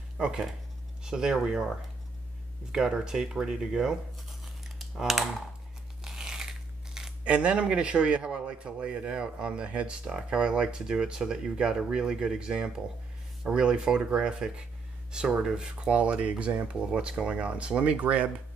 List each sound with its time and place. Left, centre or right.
0.2 s speech: centre
2.7 s speech: centre
4.9 s typing: centre
6.0 s a sound: centre
7.2 s speech: right